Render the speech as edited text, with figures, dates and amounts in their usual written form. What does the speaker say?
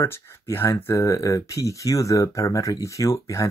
Behind the PEQ, the parametric EQ, behind